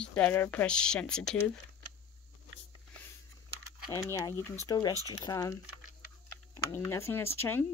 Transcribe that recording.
That are pressure sensitive. And yeah, you can still rest your thumb. I mean, nothing has changed.